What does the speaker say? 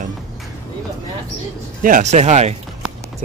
Leave a message? Yeah, say hi.